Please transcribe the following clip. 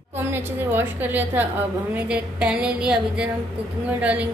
को हमने अच्छे से वॉश कर लिया था। अब हमने इधर एक पैन ले लिया। अब इधर हम कुकिंग ऑयल डालेंगे।